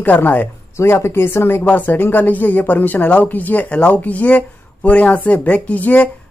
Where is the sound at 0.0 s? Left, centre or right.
Left.